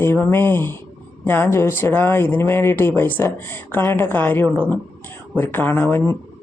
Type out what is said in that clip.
ദൈവമേ, ഞാൻ ചോദിച്ചടാ ഇതിന് വേണ്ടിയിട്ട് ഈ പൈസ കളയേണ്ട കാര്യമുണ്ടോന്ന്. ഒരു കണവൻ.